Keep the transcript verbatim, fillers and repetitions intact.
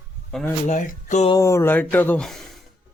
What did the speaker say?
અને લાઇટ તો લાઇટ તો.